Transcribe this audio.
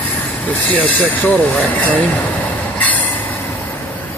The CSX Autorack train.